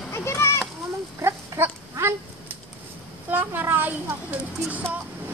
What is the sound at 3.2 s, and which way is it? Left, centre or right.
A child's voice, right.